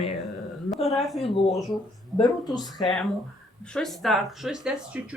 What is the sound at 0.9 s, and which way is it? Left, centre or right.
Speech, centre.